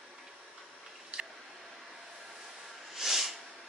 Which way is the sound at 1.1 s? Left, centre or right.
Right.